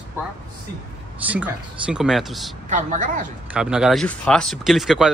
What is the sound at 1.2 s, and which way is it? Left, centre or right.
Speech, centre.